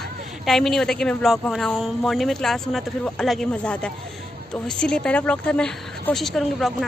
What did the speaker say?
Time ही नहीं होता कि मैं व्लॉग बनाऊँ। मॉर्निंग में क्लास होना तो फिर वो अलग ही मज़ा आता है, तो इसीलिए पहला व्लॉग था। मैं कोशिश करूँगी व्लॉग बना।